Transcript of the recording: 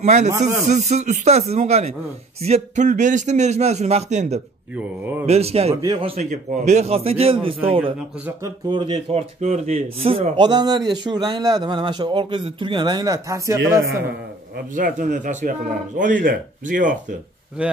Mayli, siz ustasiz, buni qarang. Sizga pul berishdimi, berishmadi shuni maqtang deb. Yo'q. Berishgan yo'q. Bexosdan kelib qoldi. Bexosdan keldingiz, to'g'ri. Qiziqib ko'rdik, tortib ko'rdik. Siz odamlarga shu ranglarni, mana shu orqangizda turgan ranglarni tavsiya qilasizmi? Обязательно tavsiya qilamiz. Olinglar, bizga yoqdi.